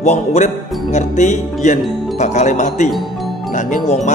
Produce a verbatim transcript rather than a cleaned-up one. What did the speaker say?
Wong urip ngerti yen bakale mati, nanging wong.